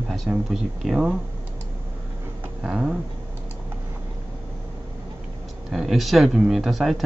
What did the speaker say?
다시 한번 보실게요. 자, XRB입니다. 사이트.